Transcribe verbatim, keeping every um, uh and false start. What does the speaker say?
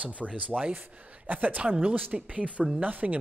For his life. At that time, real estate paid for nothing in